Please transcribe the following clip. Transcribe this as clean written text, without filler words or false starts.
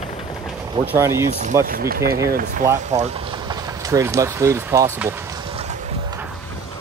We're trying to use as much as we can here in this flat part to create as much food as possible.